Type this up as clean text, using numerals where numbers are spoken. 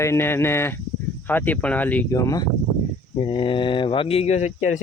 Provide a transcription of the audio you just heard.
ને હાથી પણ હાલી ગયો આમાં. ને વાગી ગયો છે અત્યારે.